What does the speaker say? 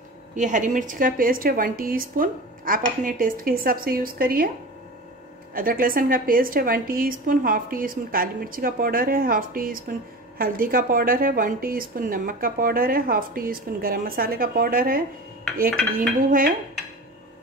ये हरी मिर्च का पेस्ट है 1 टीस्पून, आप अपने टेस्ट के हिसाब से यूज़ करिए। अदरक लहसुन का पेस्ट है 1 teaspoon, half teaspoon काली मिर्ची का पाउडर है, हाफ टी स्पून हल्दी का पाउडर है, 1 टीस्पून नमक का पाउडर है, हाफ टी स्पून गरम मसाले का पाउडर है, एक नींबू है।